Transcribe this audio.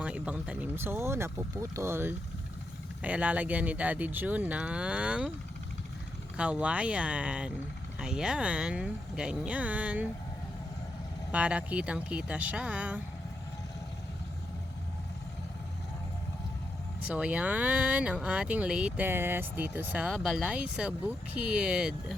Mga ibang tanim. So, napuputol. Kaya lalagyan ni Daddy June ng kawayan. Ayan, ganyan. Para kitang-kita siya. So, yan ang ating latest dito sa Balay sa Bukid.